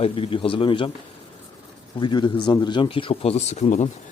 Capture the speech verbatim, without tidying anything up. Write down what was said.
Ayrı bir video hazırlamayacağım. Bu videoyu da hızlandıracağım ki çok fazla sıkılmadan.